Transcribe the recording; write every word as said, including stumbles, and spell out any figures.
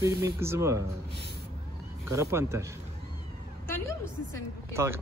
Benim kızıma. Kara panter. Tanıyor musun sen bu? Tak.